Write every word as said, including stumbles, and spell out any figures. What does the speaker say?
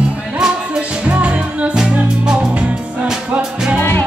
That's a shining us the moments unforgettable.